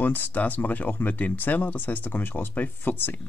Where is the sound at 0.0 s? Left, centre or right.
Left.